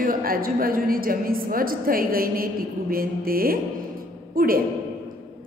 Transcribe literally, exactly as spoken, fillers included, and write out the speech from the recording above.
આજુબાજુની જમીન સ્વચ્છ થઈ ગઈ ને ટીકુબેન તે ઉડ્યા.